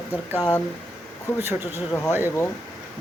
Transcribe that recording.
আপনার কান খুবই ছোট ছোট হয় এবং।